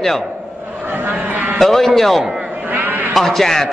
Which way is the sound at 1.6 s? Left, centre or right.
Centre.